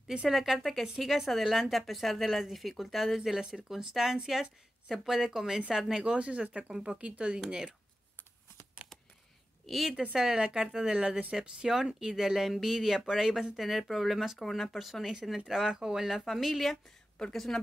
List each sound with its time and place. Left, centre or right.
0.3 s a woman's voice: centre
3.3 s speech: centre
6.0 s speech: right
6.7 s speech: centre
7.3 s speech: centre
9.7 s a woman's voice: centre
10.3 s a woman's voice: right; by 17.6 s centre